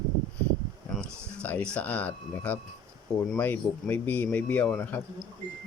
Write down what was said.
ยังใสสะอาดนะครับ ปูนไม่บุบไม่บี้ไม่เบี้ยวนะครับ